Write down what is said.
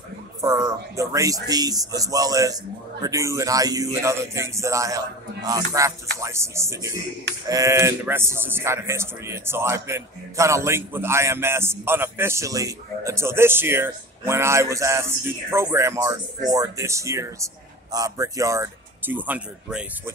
For the race piece, as well as Purdue and IU and other things that I have crafter's license to do. And the rest is just kind of history. And so I've been kind of linked with IMS unofficially until this year when I was asked to do the program art for this year's Brickyard 200 race, which